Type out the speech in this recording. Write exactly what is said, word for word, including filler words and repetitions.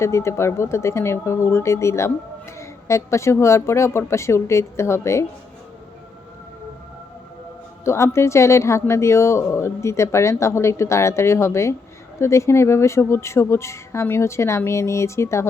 দিতে পারবো। তো দেখেন এভাবে উল্টে দিলাম, এক পাশে হওয়ার পরে অপর পাশে উল্টে দিতে হবে। তো আপনি চাইলে ঢাকনা দিয়েও দিতে পারেন, তাহলে একটু তাড়াতাড়ি হবে। তো দেখেন এভাবে সবুজ সবুজ আমি হচ্ছে নামিয়ে নিয়েছি। তাহলে।